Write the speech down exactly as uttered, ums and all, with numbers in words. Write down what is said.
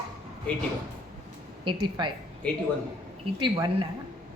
Eighty one. Eighty five. Eighty one. Eighty one.